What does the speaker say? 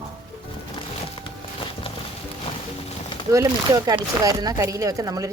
ഇതുപോലെ മുറ്റമൊക്കെ അടിച്ച് വരുന്ന കരിയിലൊക്കെ നമ്മളൊരു